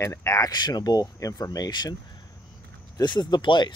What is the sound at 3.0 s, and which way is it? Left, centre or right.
Speech, left.